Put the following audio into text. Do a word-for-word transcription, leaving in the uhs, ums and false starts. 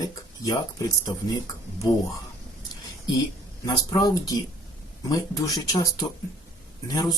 Як представник Бога. І насправді ми дуже часто не розуміємо.